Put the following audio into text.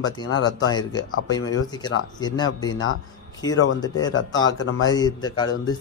பார்த்தீங்கன்னா ரத்தம் ஆயிருக்கு. அப்போ இவன் யோசிக்கிறான் என்ன அப்படின்னா, ஹீரோ வந்துட்டு ரத்தம் ஆக்குற மாதிரி இருந்த கார்டு வந்து.